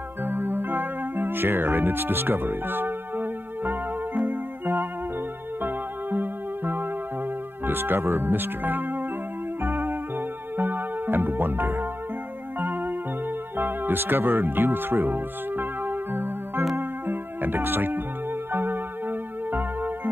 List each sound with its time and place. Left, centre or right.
0.2 s music: right
7.6 s speech: right
9.6 s music: right